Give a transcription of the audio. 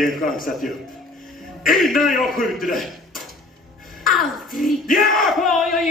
En chans att ge upp. Innan jag skjuter dig! Aldrig! Ja! Ja, jag.